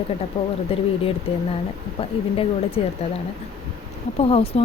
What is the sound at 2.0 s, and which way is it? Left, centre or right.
Speech, left.